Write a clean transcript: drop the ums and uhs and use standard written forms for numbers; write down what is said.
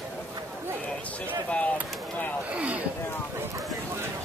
Yeah, it's just about now.